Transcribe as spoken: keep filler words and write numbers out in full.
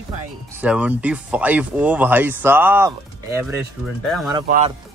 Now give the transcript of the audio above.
Seventy five. ओ भाई साहब, average student है हमारा पार्थ।